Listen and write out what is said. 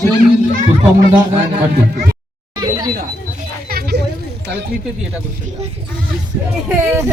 Pushpa Munda and Bhatti. বলবি না, তাহলে তুই পেতি এটা কোশ্চেনটা।